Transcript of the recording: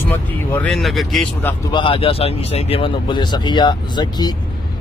Akkasumatti warreen na gaggeessuudhaaf duba haajaa isaanii dhiisanii deeman, obboleessa kiyyaa Zakii.